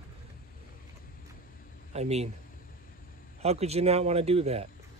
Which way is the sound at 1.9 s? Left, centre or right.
Right.